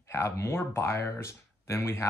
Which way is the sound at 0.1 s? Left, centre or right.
Left.